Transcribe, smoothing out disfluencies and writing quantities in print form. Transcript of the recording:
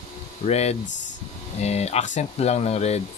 Reds, eh, accent lang ng red.